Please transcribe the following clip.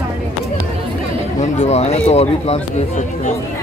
हम जब आए हैं तो और भी प्लांट्स देख सकते हैं।